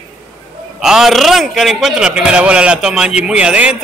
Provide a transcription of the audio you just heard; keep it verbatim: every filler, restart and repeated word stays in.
Arranca el encuentro, la primera bola la toma Angie muy adentro.